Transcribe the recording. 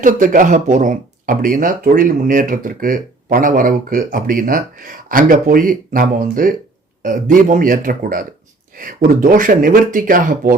முன்னேற்றத்துக்காக போகிறோம் அப்படின்னா, தொழில் முன்னேற்றத்திற்கு, பண வரவுக்கு அப்படின்னா அங்கே போய் நாம் வந்து தீபம் ஏற்றக்கூடாது. ஒரு தோஷ நிவர்த்திக்காக போகிறோம்.